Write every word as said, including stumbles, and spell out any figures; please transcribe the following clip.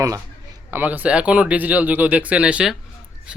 না। আমার কাছে এখনও ডিজিটাল যুগেও দেখছেন এসে।